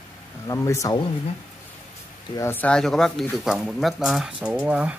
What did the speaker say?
56 cm. Thì size cho các bác đi từ khoảng 1m6.